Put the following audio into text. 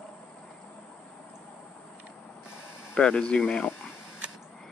Better zoom out.